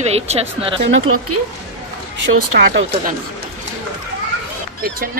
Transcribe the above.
Wait చేస్తున్నారు. 7 o'clockకి show start అవుతుంది అనమాట. హెచ్ఎన్.